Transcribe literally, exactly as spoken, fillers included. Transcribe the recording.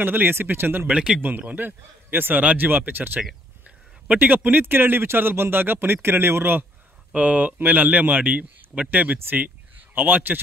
ಪ್ರಕರಣದಲ್ಲಿ A C P Chandan ಬೆಳಕಿಗೆ ಬಂದರು, ಅಂದರೆ ಎಸ್ ರಾಜ್ಯವ್ಯಾಪಿ ಚರ್ಚೆಗೆ. ಬಟ್ ಈಗ ಪುನೀತ್ ಕೆರೆಹಳ್ಳಿ ವಿಚಾರದಲ್ಲಿ ಬಂದಾಗ ಪುನೀತ್ ಕೆರೆಹಳ್ಳಿ ಅವರ ಮೇಲೆ ಹಲ್ಲೆ ಮಾಡಿ, ಬಟ್ಟೆ ಬಿಚ್ಚಿಸಿ, ಅವಾಚ್ಯ.